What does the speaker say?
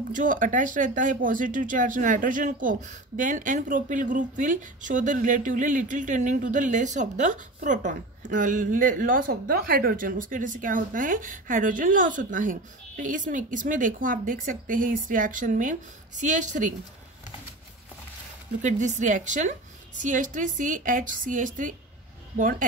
जो अटैच रहता है positive charge nitrogen को, then N propyl group will show the relatively little tending to the less of the proton, loss of the hydrogen. उसकी वजह से क्या होता है, हाइड्रोजन लॉस होता है। तो इसमें देखो, आप देख सकते हैं इस रिएक्शन में CH3, look at this reaction, CH3 CH CH3 bond।